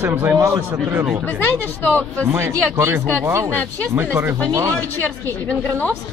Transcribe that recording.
Цим займалися 3 роки. Вы знаете, что в среде киевской активной общественности фамилии Печерский и Венграновский.